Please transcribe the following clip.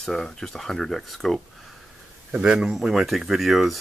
Just a 100x scope. And then we want to take videos.